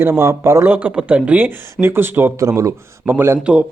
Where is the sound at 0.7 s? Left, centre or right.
Centre.